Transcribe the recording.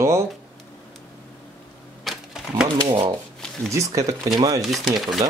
Мануал. Диска, я так понимаю, здесь нету, да?